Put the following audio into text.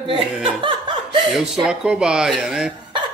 É, eu sou a cobaia, né?